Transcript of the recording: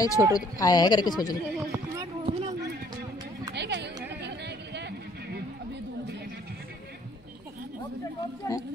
छोटू आया है करके सोच रही।